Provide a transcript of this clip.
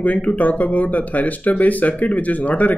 Going to talk about a thyristor based circuit which is not a